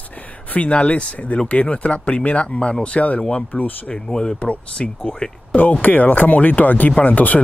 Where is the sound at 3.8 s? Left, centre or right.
Centre.